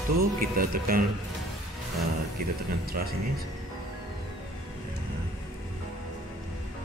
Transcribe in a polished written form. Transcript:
Kita tekan trust ini.